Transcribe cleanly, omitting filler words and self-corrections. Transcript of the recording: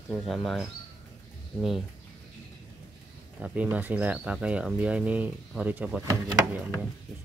Itu sama ini, tapi masih layak pakai ya Om ya. Ini ori copotan gini ya Om ya.